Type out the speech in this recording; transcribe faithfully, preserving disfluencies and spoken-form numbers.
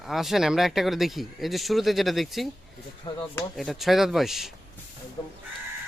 আসেন আমরা একটা করে দেখি। এই যে শুরুতে যেটা দেখছি, এটা ছয় দাঁত বয়স। এটা ছয় দাঁত বয়স। একদম।